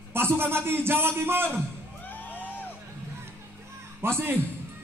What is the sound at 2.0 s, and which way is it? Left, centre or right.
Music, left.